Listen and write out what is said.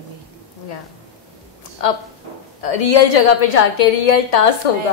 या अब रियल जगह पे जाके रियल टास्क होगा।